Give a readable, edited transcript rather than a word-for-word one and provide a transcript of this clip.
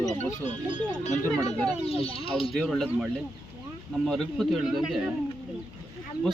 Bus ಮಂಜೂರು ಮಾಡಿದ್ದಾರೆ. ಅವ್ರಿಗೆ ದೇವ್ರು ಒಳ್ಳೇದು ಮಾಡಲಿ. ನಮ್ಮ ರಘುಪತಿ ಹೇಳ್ದಂಗೆ. ಬಸ್.